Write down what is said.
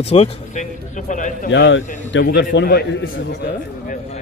Zurück? Ja, der, wo gerade vorne war, ist das da?